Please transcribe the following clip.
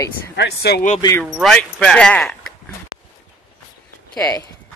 All right, so we'll be right back. Okay.